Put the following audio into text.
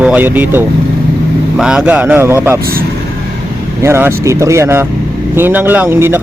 Kayo dito. Maaga, ano mga paps. Yan ah, si Tito Rian ah. Hinang lang, hindi na.